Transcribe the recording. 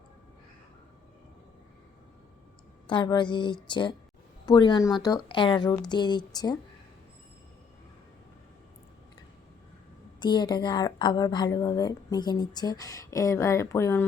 তারপরে দিয়ে দিচ্ছে পরিমাণ মতো অ্যারারুট দিয়ে দিচ্ছে। দিয়ে এটাকে আর আবার ভালোভাবে মেখে নিচ্ছে। এবার পরিমাণ।